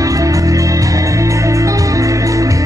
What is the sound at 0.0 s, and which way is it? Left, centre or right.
Music, right.